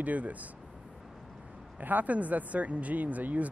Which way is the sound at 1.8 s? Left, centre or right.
Right.